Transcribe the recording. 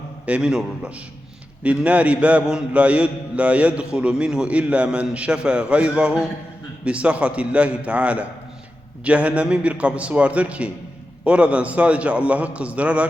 Emin olurlar. Linnâri bâbun la yedhulu minhu illa men şefa gayzahu bi sahatillahi teala. Cehennemin bir kapısı vardır ki oradan sadece Allah'ı kızdırarak.